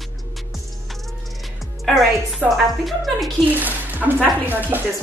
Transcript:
All right, so I think I'm definitely gonna keep this.